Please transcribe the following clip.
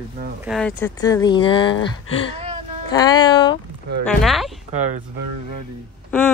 该在这里呢。开哦，奶奶。 Car is very ready.